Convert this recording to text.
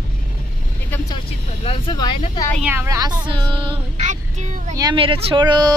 एकदम चर्चित भन्दा चाहिँ भएन त। यहाँ हाम्रो आसु, यहाँ मेरो छोरो।